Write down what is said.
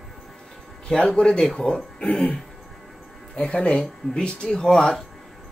খেয়াল করে দেখো, এখানে বৃষ্টি হওয়ার।